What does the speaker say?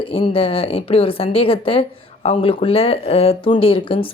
இப்படி ஒரு சந்தேகத்தை அவங்களுக்குள்ள தூண்டி இருக்குன்னு.